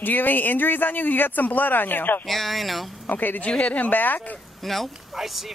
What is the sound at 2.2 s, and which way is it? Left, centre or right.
Speech, centre.